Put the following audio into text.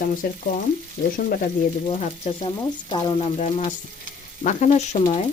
চামচের কম। রসুন বাটা দিয়ে দেবো হাফ চা চামচ, কারণ আমরা মাছ মাখানোর সময়।